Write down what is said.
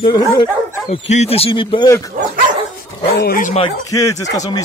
Aquí to see me back. Oh, these are my kids. Estas son mis.